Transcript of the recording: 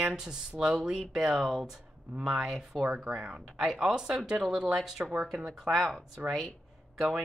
And to slowly build my foreground. I also did a little extra work in the clouds, right? Going